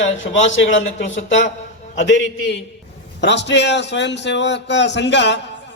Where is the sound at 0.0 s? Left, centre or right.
Left.